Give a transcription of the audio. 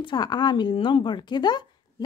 ينفع اعمل ال number كده؟